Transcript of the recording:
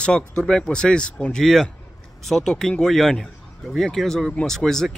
Pessoal, tudo bem com vocês? Bom dia. Pessoal, tô aqui em Goiânia. Eu vim aqui resolver algumas coisas aqui.